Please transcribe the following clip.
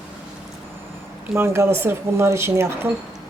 Mangalı sırf bunlar için yaktım.